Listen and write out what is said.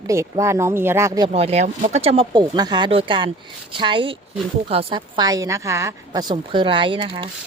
เดตว่าน้องมีรากเรียบร้อยแล้วมันก็จะมาปลูกนะคะ โดยการใช้หินภูเขาซับไฟนะคะ ผสมเพอร์ไลท์นะคะ